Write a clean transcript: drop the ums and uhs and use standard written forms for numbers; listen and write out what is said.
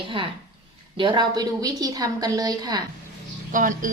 ค่ะ เดี๋ยวเราไปดูวิธีทำกันเลยค่ะ ก่อนอื่น